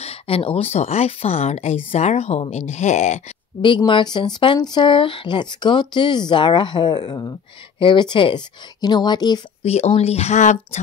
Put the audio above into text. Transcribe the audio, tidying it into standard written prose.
And also, I found a Zara Home in here. Big Marks and Spencer, let's go to Zara Home. Here it is. You know what? If we only have